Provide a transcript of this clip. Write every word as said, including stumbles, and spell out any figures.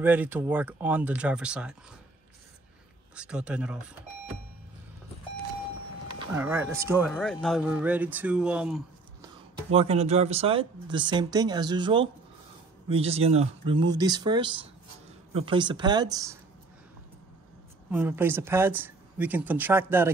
Ready to work on the driver's side. Let's go turn it off. All right, let's go. All right, now we're ready to um, work on the driver's side. The same thing as usual. We're just gonna remove these first, replace the pads. When we replace the pads, we can contract that.